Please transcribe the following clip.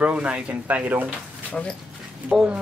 Bro, now you can pack it on. Okay. Oh.